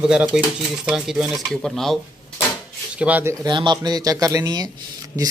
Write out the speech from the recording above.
वगैरह कोई भी चीज़ इस तरह की जो है ना इसके ऊपर ना हो। उसके बाद रैम आपने चेक कर लेनी है। जिस।